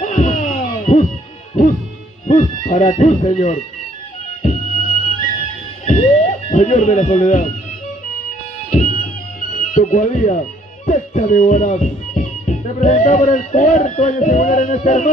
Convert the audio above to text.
Hus, hus, hus, para ti, Señor. Señor de la soledad. Tocuadía, Teca de Huaraz. Representado por el cuarto año singular en este hermoso.